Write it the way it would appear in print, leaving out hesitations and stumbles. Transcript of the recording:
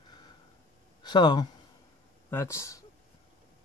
So that's